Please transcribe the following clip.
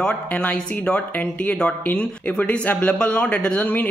.nic.nta.in. If it is available now, that doesn't mean